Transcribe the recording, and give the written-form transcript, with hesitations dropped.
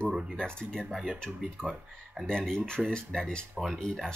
Borrowed, you can still get back your 2 Bitcoin, and then the interest that is on it as.